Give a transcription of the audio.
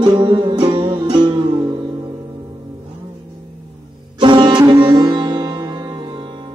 (no speech)